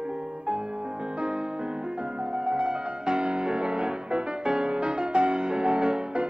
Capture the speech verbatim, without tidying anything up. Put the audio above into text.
(no speech)